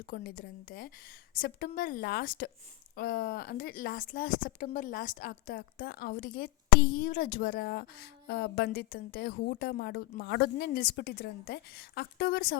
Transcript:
ಮಲ್ಕೊಂಡಿದ್ರಂತೆ. September last, ಅಂದರೆ last last September last ಆಗ್ತಾ ಆಗ್ತಾ ಅವರಿಗೆ ತೀವ್ರ ಜ್ವರ ಬಂದಿತ್ತಂತೆ. ಊಟ ಮಾಡೋದನ್ನೇ ನಿಲ್ಲಿಸ್ಬಿಟ್ಟಿದ್ರಂತೆ. ಅಕ್ಟೋಬರ್.